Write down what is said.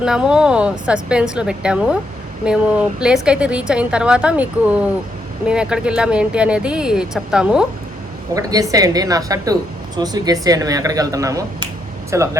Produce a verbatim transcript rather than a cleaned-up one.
ఉన్నాము సస్పెన్స్లో పెట్టాము. మేము ప్లేస్కి అయితే రీచ్ అయిన తర్వాత మీకు మేము ఎక్కడికి వెళ్ళాము, ఏంటి అనేది చెప్తాము. ఒకటి గెస్ చేయండి, నా షర్టు చూసి గెస్ చేయండి మేము ఎక్కడికి వెళ్తున్నాము. చలో.